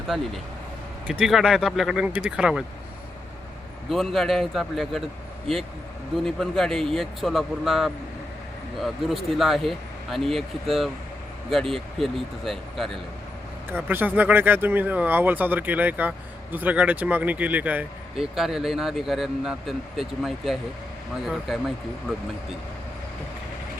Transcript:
आलेली आहे. किती गाड्या आहेत आपल्याकडे आणि किती खराब आहेत? दोन गाड्या आहेत आपल्याकडे. एक दोन्ही पण गाड्या, एक सोलापूरला दुरुस्तीला आहे आणि एक इथं गाडी एक फेल इथंच आहे कार्यालय. का प्रशासनाकडे काय तुम्ही अहवाल सादर केला आहे का? दुसऱ्या गाड्याची मागणी केली काय? ते कार्यालयीन अधिकाऱ्यांना त्याची माहिती आहे. माझ्याकडे काय माहिती उपलब्ध माहिती.